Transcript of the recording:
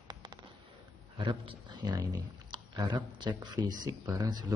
Harap ya ini, harap cek fisik barang sebelum.